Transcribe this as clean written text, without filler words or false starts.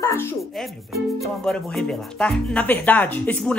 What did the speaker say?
Abaixo. É, meu bem. Então agora eu vou revelar, tá? Na verdade, esse boneco